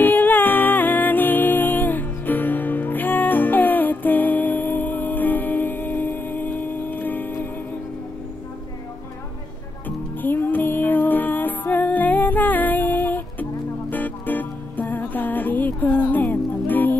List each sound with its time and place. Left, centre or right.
0.0 s music: left
9.8 s music: left